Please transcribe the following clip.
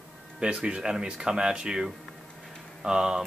Basically, just enemies come at you.